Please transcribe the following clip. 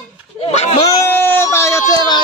পাই গেছে।